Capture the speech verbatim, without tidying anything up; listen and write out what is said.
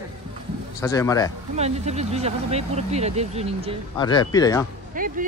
사자 말해. 그만 이제 탭 주지 가서 배 뿌려 삐라 대 주닝제. 아, 그래, 삐라 야.